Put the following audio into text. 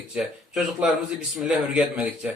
Çocuklarımızı Bismillah öğretmedikçe.